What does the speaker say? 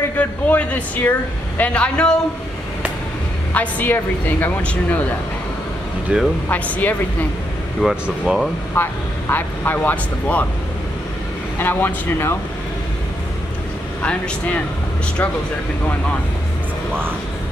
Good boy this year, and I know I see everything. I want you to know that. You do? I see everything. You watch the vlog? I watch the vlog. And I want you to know I understand the struggles that have been going on. It's a lot.